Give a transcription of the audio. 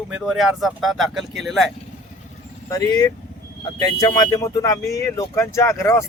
उमेदवारी अर्ज आता दाखल केलेला आहे. तरी त्यांच्या माध्यमातून आम्ही लोकांच्या आग्रह.